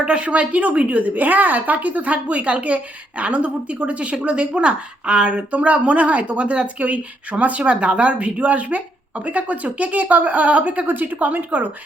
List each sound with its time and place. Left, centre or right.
0.0 s a woman's voice: right